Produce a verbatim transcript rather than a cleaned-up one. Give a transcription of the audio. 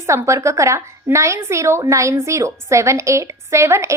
संपर्क करा nine zero nine zero seven eight seven.